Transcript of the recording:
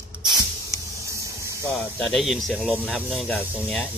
ก็จะได้ยินเสียงลมนะครับ เนื่องจากตรงนี้